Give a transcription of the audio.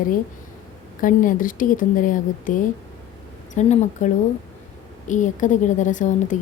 ಕಣ್ಣಿನ ದೃಷ್ಟಿಗೆ ತೊಂದರೆಯಾಗುತ್ತೆ. ಸಣ್ಣ ಮಕ್ಕಳು ಈ ಎಕ್ಕದ ಗಿಡದ ರಸವನ್ನು.